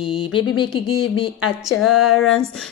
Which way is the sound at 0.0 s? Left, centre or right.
Centre.